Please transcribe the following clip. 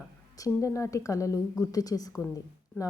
చిన్ననాటి కలలు గుర్తు చేసుకుంది. నా.